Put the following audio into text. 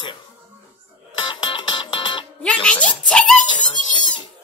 영화는 채널 CGV.